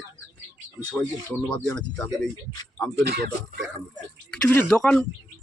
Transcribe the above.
আমি সবাইকে ধন্যবাদ জানাচ্ছি তাদের এই আন্তরিকতা দেখানোর জন্য। কিছু কিছু দোকান।